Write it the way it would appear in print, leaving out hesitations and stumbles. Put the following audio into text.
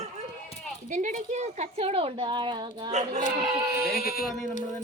ഇതിന്റെ ഇടയ്ക്ക് കച്ചവടമുണ്ട് ആടുകളെ കുറിച്ച്. എന്തെങ്കിലും കിട്ടുവാണെങ്കിൽ നമ്മൾ.